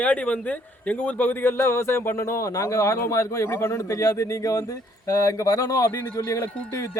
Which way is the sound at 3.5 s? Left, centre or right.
Left.